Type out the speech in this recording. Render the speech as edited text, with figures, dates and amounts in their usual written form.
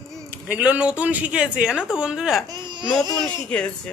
এগুলো নতুন শিখেছে জানো তো বন্ধুরা, নতুন শিখেছে।